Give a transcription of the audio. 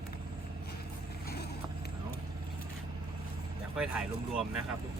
เอา เดี๋ยวค่อยถ่ายรวมๆนะครับทุกคน